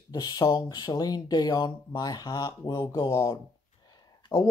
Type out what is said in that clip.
The song Celine Dion, My Heart Will Go On. A